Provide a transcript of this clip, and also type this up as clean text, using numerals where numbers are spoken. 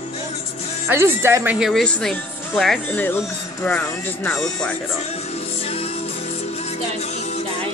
I just dyed my hair recently black and it looks brown. Does not look black at all. Gotta keep dyeing.